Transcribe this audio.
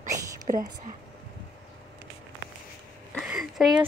Berasa. Serius.